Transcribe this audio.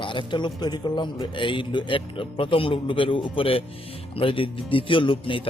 আরেকটা লুপ তৈরি করলাম। এই প্রথম লুপের উপরে আমরা যদি দ্বিতীয় লুপ নেই।